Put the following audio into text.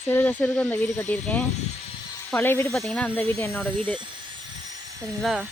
சிறுக சிறுக அந்த வீடு கட்டியிருக்கேன். பழைய வீடு பார்த்திங்கன்னா அந்த வீடு என்னோடய வீடு, சரிங்களா?